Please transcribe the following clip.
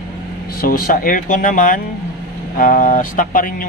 So sa aircon naman, stock pa rin yung